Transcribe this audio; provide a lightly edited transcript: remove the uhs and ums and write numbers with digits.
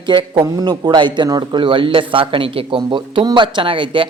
ಕೊಂಬನು ಕೂಡ ಐತೆ ನೋಡ್ಕೊಳ್ಳಿ, ಒಳ್ಳೆ ಸಾಕಾಣಿಕೆ ಕೊಂಬು, ತುಂಬಾ ಚೆನ್ನಾಗೈತೆ.